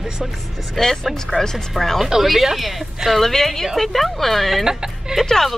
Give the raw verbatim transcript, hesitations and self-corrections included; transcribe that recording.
This looks disgusting. This looks gross. It's brown. Olivia? So Olivia, you take that one. Good job,